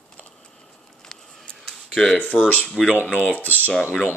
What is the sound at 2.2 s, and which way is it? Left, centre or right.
Speech, left.